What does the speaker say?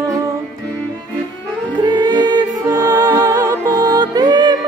Κρυφά από τη